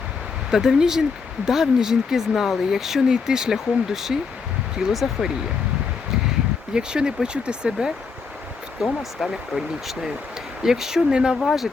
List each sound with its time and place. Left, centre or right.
0.5 s speech: centre
6.7 s speech: centre
8.8 s speech: centre
11.3 s speech: centre